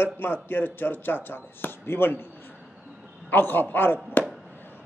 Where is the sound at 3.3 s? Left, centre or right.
Left.